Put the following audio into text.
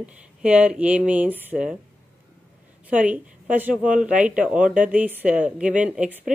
Here A means, sorry, first of all write order this given expression.